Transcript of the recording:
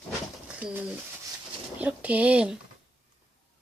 이렇게.